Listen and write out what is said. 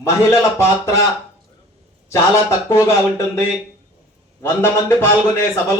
మహిళల పాత్ర చాలా తక్కువగా ఉంటుంది. 100 మంది పాల్గొనే సభలో.